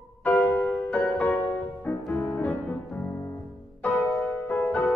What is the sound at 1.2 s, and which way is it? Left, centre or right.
Music, left.